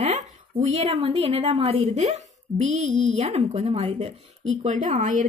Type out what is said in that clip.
உயரம் வந்து என்னதான் மாறிடுது? பிஇயா நமக்கு வந்து மாறிடுது. Equal to 1000.